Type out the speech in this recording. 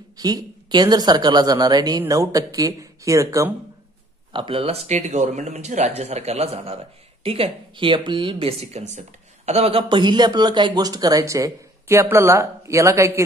ही केंद्र सरकारला जाणार आहे आणि 9% ही रक्कम आपल्याला स्टेट गव्हर्नमेंट म्हणजे राज्य सरकारला जाणार आहे. ठीक आहे, ही आपली बेसिक कन्सेप्ट. आता बघा, पहिले आपल्याला काय गोष्ट करायची आहे की आपल्याला याला काय केलं.